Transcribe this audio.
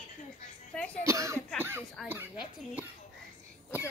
First I'm going to practice on letting.